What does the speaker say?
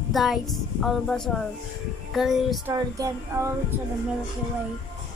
Dies, all of us are gonna start again all to the Milky Way.